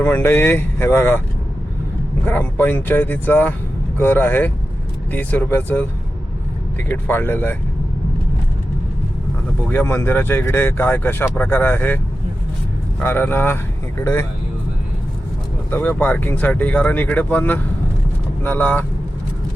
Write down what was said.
मंडळी, हे बघा, ग्रामपंचायतीचा कर आहे, 30 रुपयाचं तिकीट फाडलेलं आहे. आता बघूया मंदिराच्या इकडे काय कशा प्रकारे आहे, कारण इकडे आता बघूया पार्किंगसाठी, कारण इकडे पण आपणाला.